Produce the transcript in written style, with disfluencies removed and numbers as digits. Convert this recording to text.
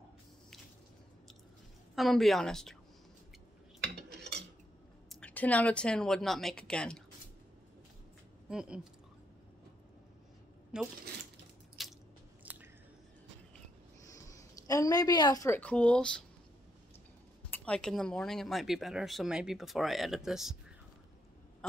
I'm gonna be honest. 10 out of 10 would not make again. Mm-mm. Nope. And maybe after it cools, like in the morning, it might be better. So maybe before I edit this.